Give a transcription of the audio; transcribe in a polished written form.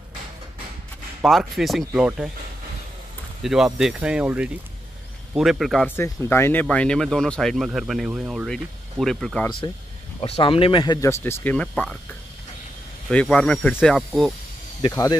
Park facing plot है ये जो आप देख रहे हैं ऑलरेडी, पूरे प्रकार से दाहिने बाहिने में दोनों साइड में घर बने हुए हैं ऑलरेडी पूरे प्रकार से, और सामने में है जस्ट इसके में पार्क। तो एक बार मैं फिर से आपको दिखा दे।